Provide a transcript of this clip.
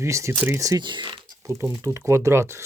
230, потім тут квадрат.